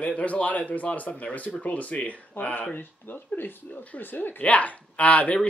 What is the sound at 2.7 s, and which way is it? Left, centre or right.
Speech, left.